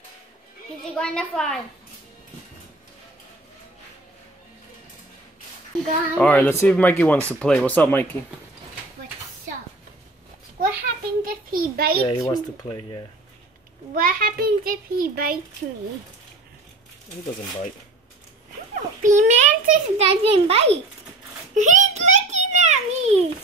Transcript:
He's going to fly. All right, let's see if Mikey wants to play. What's up, Mikey? What's up? What happens if he bites me? Yeah, he wants to play, yeah. What happens if he bites me? He doesn't bite. P. Mantis doesn't bite. He's looking at me.